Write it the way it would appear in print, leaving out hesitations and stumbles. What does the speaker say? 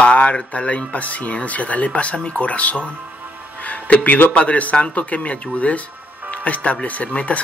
Aparta la impaciencia, dale paz a mi corazón. Te pido, Padre Santo, que me ayudes a establecer metas.